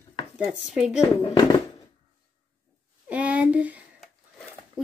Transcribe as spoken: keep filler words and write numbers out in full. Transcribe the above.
That's pretty good. And